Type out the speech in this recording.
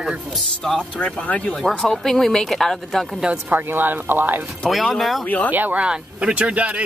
Stopped right behind you. Like we're hoping we make it out of the Dunkin' Donuts parking lot alive. Are we on now? Are we on? Yeah, we're on. Let me turn down.